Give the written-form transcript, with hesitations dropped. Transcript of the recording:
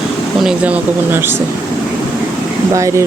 অনেক জামা কাপড় নাড়ছে বাইরে।